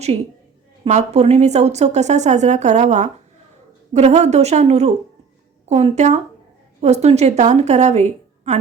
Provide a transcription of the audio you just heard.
माघ पौर्णिमेचा उत्सव कसा साजरा करावा, ग्रहदोषानुरूप कोणत्या वस्तूंचे दान करावे.